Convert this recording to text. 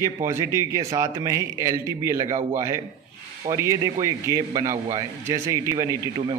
ये पॉजिटिव के साथ में ही LTBA लगा हुआ है और ये देखो ये गैप बना हुआ है जैसे ET1 ET2 में।